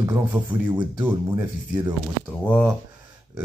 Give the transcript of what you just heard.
ال grand favori هو ال deux، المنافس ديالو هو ال trois.